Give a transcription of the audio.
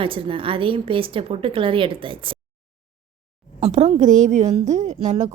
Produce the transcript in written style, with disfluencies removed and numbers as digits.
வச்சுருந்தாங்க. அதையும் பேஸ்ட்டை போட்டு கிளறி எடுத்தாச்சு. அப்புறம் கிரேவி வந்து நல்லா.